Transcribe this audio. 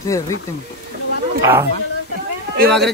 Se derriten. Ah.